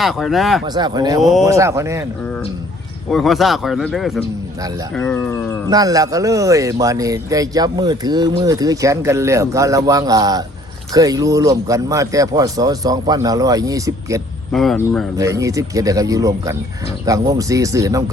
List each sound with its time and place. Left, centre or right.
0.0 s speech: centre
0.6 s a man's voice: centre
1.2 s speech: centre
1.5 s a man's voice: centre
3.1 s speech: centre
5.6 s a man's voice: centre
14.5 s speech: centre
15.2 s a man's voice: centre